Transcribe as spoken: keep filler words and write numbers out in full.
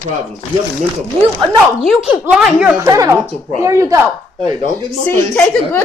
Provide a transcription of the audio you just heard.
Problem. You have a mental problem. You no, you keep lying. You're a criminal. There you go. Hey, don't get in my face. See, take a good.